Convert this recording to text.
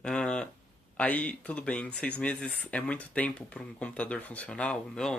Aí, tudo bem, 6 meses é muito tempo para um computador funcionar ou não,